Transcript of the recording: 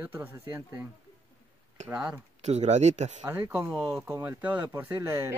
Otros se sienten raros. Tus graditas. Así como el Teo de por sí le.